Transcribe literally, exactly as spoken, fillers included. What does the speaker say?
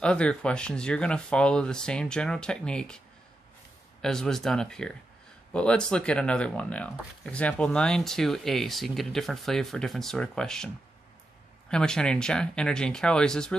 Other questions, you're gonna follow the same general technique as was done up here. But let's look at another one now. Example nine two A, so you can get a different flavor for a different sort of question. How much energy and calories is really